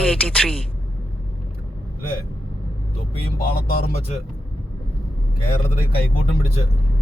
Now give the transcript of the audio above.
83. അല്ലേ? തൊപ്പിയും പാളത്താറും വെച്ച് കേരളത്തിലെ കൈക്കൂട്ടും പിടിച്ച്.